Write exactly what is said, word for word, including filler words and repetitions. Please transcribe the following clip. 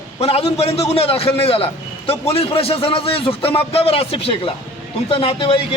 पण अजूनपर्यंत गुन्हा दाखल नाही झाला. तर पोलीस प्रशासनाचं हे झुकतं माप का बरं आसिफ शेखला? तुमचा नातेवाईक आहे.